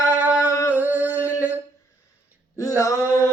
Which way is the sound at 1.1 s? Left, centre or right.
Left.